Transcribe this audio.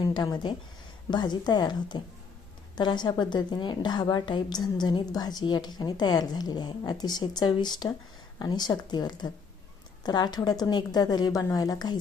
मिनिटामध्ये भाजी तयार होते. तर अशा पद्धतीने ढाबा टाईप झणझणीत भाजी या ठिकाणी तयार झालेली आहे. अतिशय चविष्ट आणि शक्तिवर्धक. तर आठवड्यातून एकदा तरी बनवायला काही.